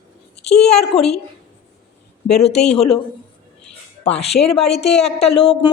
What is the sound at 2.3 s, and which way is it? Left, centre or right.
Speech, left.